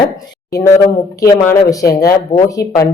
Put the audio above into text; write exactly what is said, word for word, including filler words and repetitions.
இன்னொரு முக்கியமான விஷயங்க, போகி பண்டிகை.